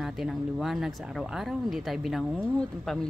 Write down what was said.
Natin ang liwanag sa araw-araw, hindi tayo binangungot ang pamilya.